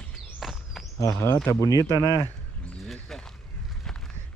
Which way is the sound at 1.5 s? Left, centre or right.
Left.